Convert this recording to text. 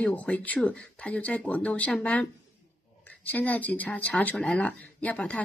有回去，他就在广东上班。现在警察查出来了，要把他。